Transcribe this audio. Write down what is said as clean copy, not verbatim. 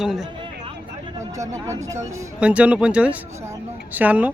सांगून द्या. 9545. 9545. 96. 96.